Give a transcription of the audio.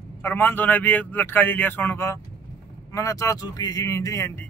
और मानधो ने भी एक लटका ले लिया सोण का, मन्ने चा चू पी थी, नींद नहीं आंदी।